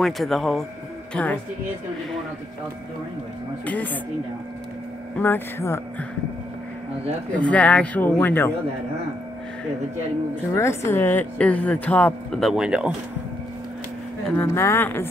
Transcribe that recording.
Winter the whole time. Most of the air's gonna be going out the door anyway, so once we take that thing down. Much look. How's that feel, It's the actual window. Feel that, huh? Yeah, let Daddy move The rest of it is the top of the window. And then that is